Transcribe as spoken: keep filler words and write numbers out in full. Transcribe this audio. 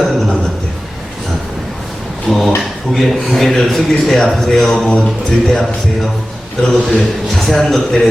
궁금한 것들. 아, 뭐 고개, 고개를 숙일 때 아프세요? 뭐 들 때 아프세요? 그런 것들, 자세한 것들에.